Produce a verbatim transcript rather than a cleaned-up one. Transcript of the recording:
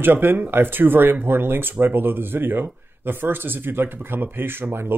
Jump in, I have two very important links right below this video. The first is if you'd like to become a patient of mine.